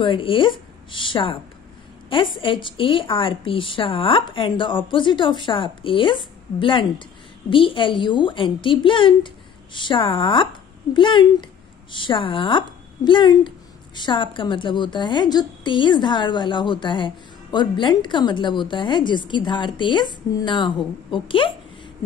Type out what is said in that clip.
Word is sharp. SHARP, sharp, and the opposite of sharp is blunt. BLUNT, blunt. Sharp, blunt, sharp, blunt. Sharp का मतलब होता है जो तेज धार वाला होता है और ब्लंट का मतलब होता है जिसकी धार तेज ना हो। ओके।